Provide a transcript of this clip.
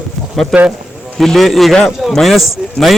ಮತ್ತು ಇಲ್ಲಿ ಈಗ -9.